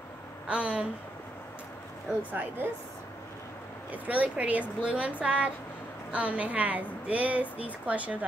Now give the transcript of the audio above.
It looks like this. It's really pretty. It's blue inside. It has this. These questions.